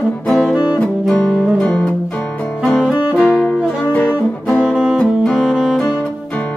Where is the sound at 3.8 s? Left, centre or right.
Left.